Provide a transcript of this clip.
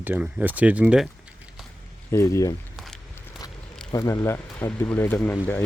എസ്റ്റേറ്റിന്റെ ഏരിയയാണ്. അപ്പോൾ നല്ല അടിപൊളിയായിട്ട് തന്നെ ഉണ്ട്.